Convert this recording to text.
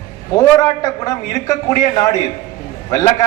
போராட்ட குணம் இருக்கக்கூடிய நாடு இது. வெள்ளக்கார.